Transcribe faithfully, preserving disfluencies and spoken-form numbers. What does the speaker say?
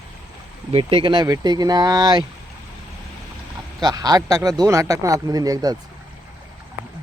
भेटते की नाही, भेटते की नाही? अख्खा हात टाकला, दोन हात टाकला आतमध्ये एकदाच.